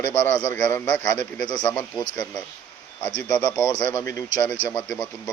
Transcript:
12,500 घरांना खाण्यापिण्याचं सामान पोच करणार. अजितदादा पवार साहेब, आम्ही न्यूज चॅनलच्या माध्यमातून.